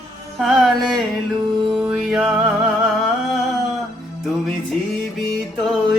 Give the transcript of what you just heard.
Hallelujah, তুমি জীবিত।